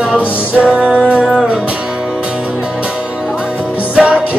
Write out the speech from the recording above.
Of sand. 'Cause I can't.